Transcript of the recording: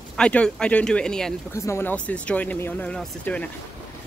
I don't do it in the end because no one else is joining me or no one else is doing it.